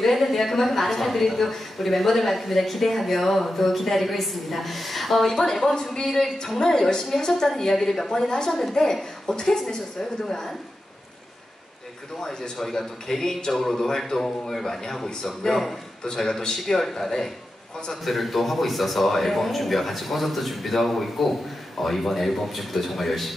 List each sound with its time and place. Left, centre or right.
0.0 s speech: centre
6.5 s a man's voice: centre
8.3 s a woman's voice: left
12.5 s a man's voice: centre
18.0 s speech: centre